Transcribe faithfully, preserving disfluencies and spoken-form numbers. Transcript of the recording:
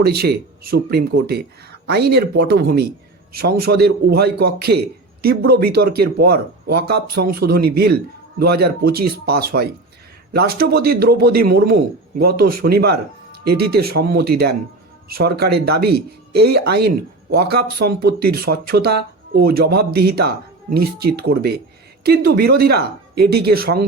করেছে সুপ্রিম কোর্টে। আইনের পটভূমি: সংসদের উভয় কক্ষে তীব্র বিতর্কের পর ওয়াকফ সংশোধনী বিল দু হাজার পঁচিশ পাশ হয়। রাষ্ট্রপতি দ্রৌপদী মুর্মু গত শনিবার এটিতে সম্মতি দেন। সরকারের দাবি, এই আইন ওয়াকফ সম্পত্তির স্বচ্ছতা ও জবাবদিহিতা নিশ্চিত করবে। কিন্তু বিরোধীরা এটিকে।